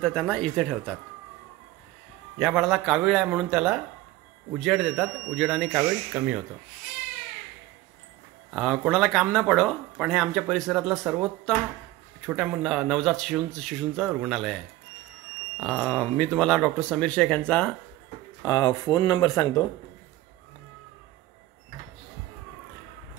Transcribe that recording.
तर त्यांना इथे ठेवतात. या बाळाला कावीळ आहे म्हणून त्याला उजेड देतात. उजेडाने कावीळ कमी होतो. कोणाला काम न पडो, पण हे आमच्या परिसरातलं सर्वोत्तम छोट्या नवजात शिशूंचं रुग्णालय आहे. मी तुम्हाला डॉक्टर समीर शेख यांचा फोन नंबर सांगतो.